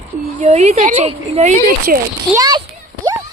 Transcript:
İlay'ı da çek, İlay'ı da çek. Ya.